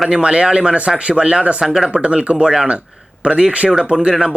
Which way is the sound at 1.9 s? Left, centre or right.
Right.